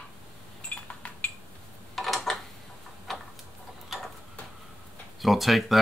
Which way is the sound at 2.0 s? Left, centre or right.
Centre.